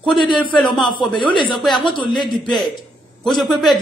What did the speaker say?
Kó dédé fẹ́ lọ máa fọ bẹ̀, yóò lè sọ pé, "I want to lay the bed." Kó ṣe pé bed.